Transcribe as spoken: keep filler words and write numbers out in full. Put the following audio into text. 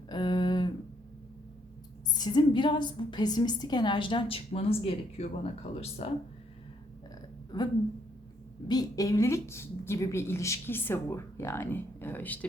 Ee, sizin biraz bu pesimistik enerjiden çıkmanız gerekiyor bana kalırsa. Ee, ve bir evlilik gibi bir ilişkiyse bu yani işte.